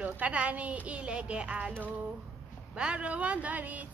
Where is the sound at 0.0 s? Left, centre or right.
Centre.